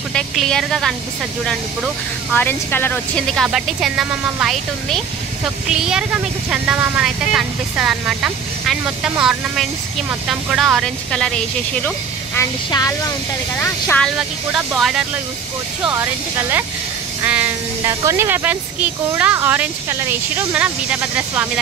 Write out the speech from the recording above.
అంటే క్లియర్గా కనిపిస్తుంది చూడండి. ఇప్పుడు ఆరెంజ్ కలర్ వచ్చింది కాబట్టి చందమామ వైట్ ఉంది. సో క్లియర్గా మీకు చందమామ అయితే కనిపిస్తుంది అనమాట. అండ్ మొత్తం ఆర్నమెంట్స్కి మొత్తం కూడా ఆరెంజ్ కలర్ వేసేసిర్రు. అండ్ శాల్వా ఉంటుంది కదా, శాల్వాకి కూడా బార్డర్లో చూసుకోవచ్చు orange colour. And కొన్ని వెపన్స్కి కూడా ఆరెంజ్ కలర్ వేసిర్రు మన వీరభద్ర స్వామి.